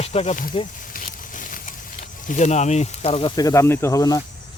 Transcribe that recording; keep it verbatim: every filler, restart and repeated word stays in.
টাকা থাকে যে না আমি কারো কাছ থেকে দাম নিতে হবে না।